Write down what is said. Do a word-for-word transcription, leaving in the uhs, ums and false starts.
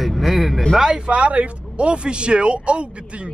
Nee, nee, nee. Mijn vader heeft officieel ook de tien.